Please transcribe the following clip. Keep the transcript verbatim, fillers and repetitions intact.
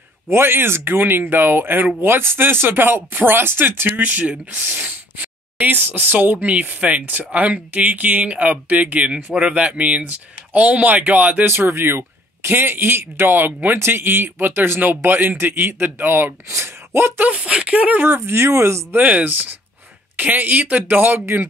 What is gooning though, and what's this about prostitution? Ace sold me Fent. I'm geeking a biggin, whatever that means. Oh my god, this review. Can't eat dog. Went to eat, but there's no button to eat the dog. What the fuck kind of review is this? Can't eat the dog in